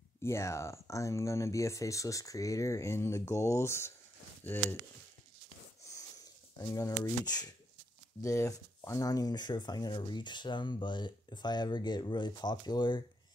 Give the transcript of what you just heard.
Yeah, I'm gonna be a faceless creator, and the goals that I'm gonna reach, I'm not even sure if I'm gonna reach them, but if I ever get really popular,